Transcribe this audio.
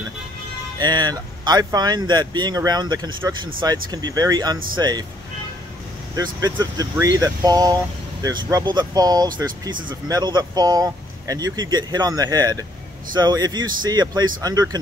And I find that being around the construction sites can be very unsafe. There's bits of debris that fall, there's rubble that falls, there's pieces of metal that fall, and you could get hit on the head. So if you see a place under